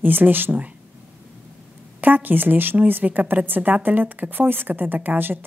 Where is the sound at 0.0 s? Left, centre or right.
Right.